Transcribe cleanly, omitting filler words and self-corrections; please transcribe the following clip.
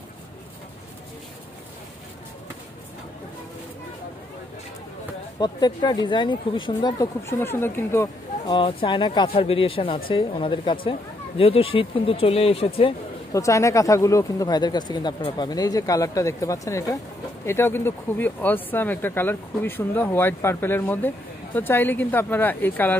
প্রত্যেকটা ডিজাইনই খুবই সুন্দর। তো খুব সুন্দর সুন্দর কিন্তু চায়না কাঁথার ভেরিয়েশন আছে ওনাদের কাছে। যেহেতু শীত কিন্তু চলে এসেছে, তো চায়না কাঁথাগুলো কিন্তু ভাইদের কাছ থেকে কিন্তু আপনারা পাবেন। এই যে কালারটা দেখতে পাচ্ছেন, এটাও কিন্তু খুবই অসাম একটা কালার, খুবই সুন্দর হোয়াইট পার্পেলের মধ্যে। তো চাইলে কিন্তু আপনারা এই কালার।